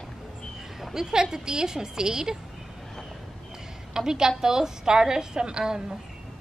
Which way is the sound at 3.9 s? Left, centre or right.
Centre.